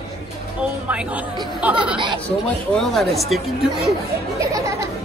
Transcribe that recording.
Oh my god. So much oil that it's sticking to me?